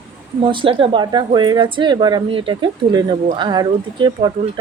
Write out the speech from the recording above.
মশলাটা বাটা হয়ে গেছে, এবার আমি এটাকে তুলে নেব। আর ওদিকে পটলটা।